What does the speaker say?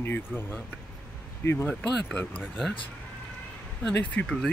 You grow up, you might buy a boat like that. And if you believe.